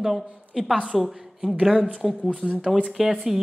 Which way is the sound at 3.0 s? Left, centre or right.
Right.